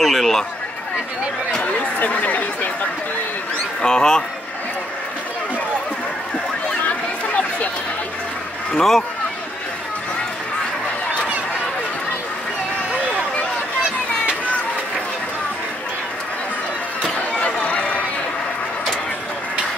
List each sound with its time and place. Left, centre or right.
0.0 s a man's voice: centre
1.6 s speech: left
3.8 s a man's voice: centre
8.7 s a man's voice: centre
17.0 s a sound: left